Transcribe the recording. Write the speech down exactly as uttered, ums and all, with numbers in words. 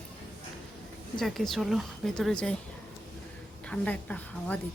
যাকে চলো ভেতরে যাই, ঠান্ডা একটা হাওয়া দিচ্ছে।